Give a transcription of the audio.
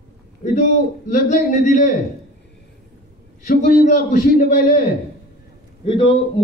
Etu leblek nidile, sukuri pra khushi napaile, etu.